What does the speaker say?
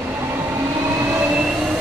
(no speech)